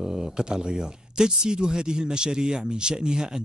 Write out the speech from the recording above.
قطع الغيار. تجسيد هذه المشاريع من شأنها أن